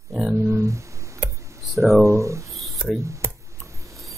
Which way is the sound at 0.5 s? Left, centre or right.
Right.